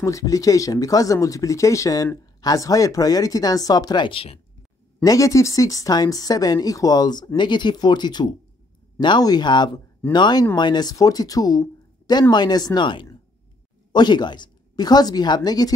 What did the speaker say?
Multiplication, because the multiplication has higher priority than subtraction. Negative 6 times 7 equals negative 42. Now we have 9 minus 42, then minus 9. Okay guys, because we have negative